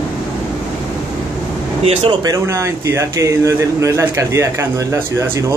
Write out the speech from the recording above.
Y esto lo opera una entidad que no es la alcaldía de acá, no es la ciudad, sino